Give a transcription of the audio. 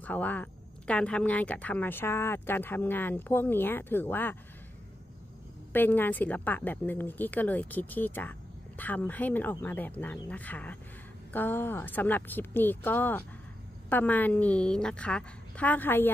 เขาว่าการทำงานกับธรรมชาติ การทำงานพวกนี้ถือว่า เป็นงานศิลปะแบบหนึ่งนิกกี้ก็เลยคิดที่จะทำให้มันออกมาแบบนั้นนะคะ ก็สำหรับคลิปนี้ก็ ประมาณนี้นะคะ ถ้าใคร